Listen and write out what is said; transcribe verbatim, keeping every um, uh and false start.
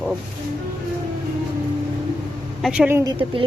Actually, hindi to.